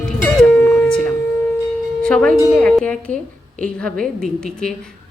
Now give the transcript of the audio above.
উদযাপন করেছিলাম। সবাই মিলে একে একে এইভাবে দিনটিকে।